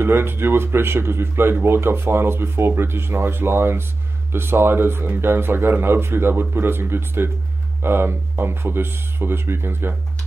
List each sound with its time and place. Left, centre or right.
0.0 s speech: right